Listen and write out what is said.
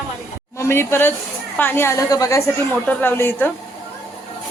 मम्मीने परत पाणी आलं का बघायसाठी मोटर लावली इथं.